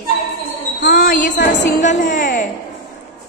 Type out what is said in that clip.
हाँ, ये सारा सिंगल है।